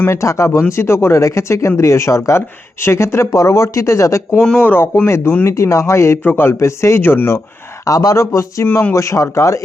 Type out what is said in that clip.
টাকা বঞ্চিত করে রেখেছে কেন্দ্রীয় সরকার, সেক্ষেত্রে পরবর্তীতে যাতে কোনো রকমে দুর্নীতি না হয় এই প্রকল্পে, সেই জন্য আবারও পশ্চিমবঙ্গ সরকার।